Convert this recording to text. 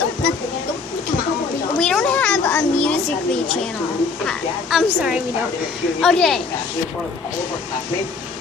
Don't look at my arm. We don't have a Musical.ly channel. I'm sorry, we don't. Okay. In front of all of our classmates.